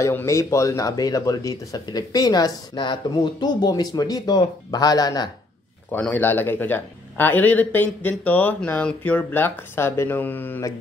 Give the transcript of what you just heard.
Yung maple na available dito sa Pilipinas na tumutubo mismo dito, bahala na kung anong ilalagay ko dyan. I-repaint din to ng pure black, sabi nung.